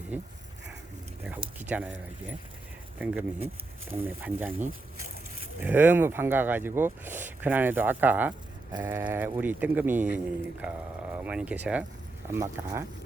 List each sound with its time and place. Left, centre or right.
0.1 s speech: centre
1.7 s speech: centre